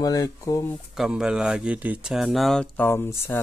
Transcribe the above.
Assalamualaikum, kembali lagi di channel Tomsel.